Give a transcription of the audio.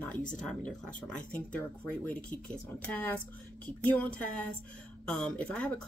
Not use the time in your classroom. I think they're a great way to keep kids on task, keep you on task. If I have a